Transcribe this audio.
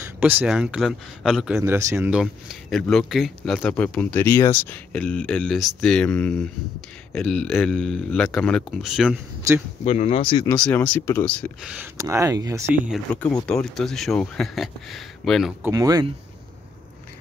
Pues se anclan a lo que vendrá siendo el bloque, la tapa de punterías, la cámara de combustión. Sí, bueno, no así, no se llama así, pero ay, así, el bloque motor y todo ese show. Bueno, como ven,